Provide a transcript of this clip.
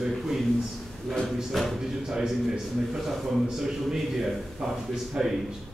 The Queen's Library staff are digitising this, and they put up on the social media part of this page.